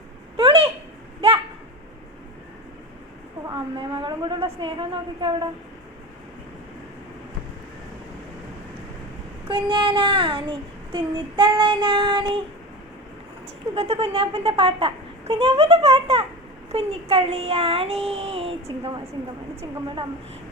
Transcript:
ടൂണി ഡാ. ഓ, അമ്മയും മകളും കൂടെയുള്ള സ്നേഹം നോക്കിക്കോ അവിടെ. കുഞ്ഞാനാനി തുന്നിത്തള്ളനാനി. ചിങ്കത്ത് കുഞ്ഞാപ്പന്റെ പാട്ടാ, കുഞ്ഞാപ്പന്റെ പാട്ടാ. കുഞ്ഞിക്കള്ളിയാണി ചിങ്കമ്മ, ചിങ്കമ്മ, ചിങ്കമ്മയുടെ അമ്മ.